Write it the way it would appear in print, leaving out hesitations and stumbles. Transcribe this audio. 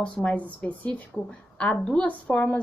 Mais específico, há duas formas.